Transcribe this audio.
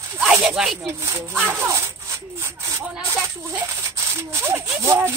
I just kicked you. Oh, now it's actual hit. No, it isn't.